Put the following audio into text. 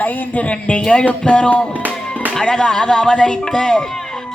5 2 7 பேரும் அழகாக அவதரித்து.